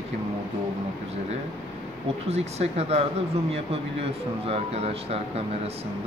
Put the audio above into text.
Çekim modu olmak üzere. 30x'e kadar da zoom yapabiliyorsunuz arkadaşlar kamerasında.